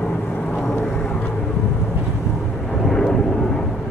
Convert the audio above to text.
(no speech)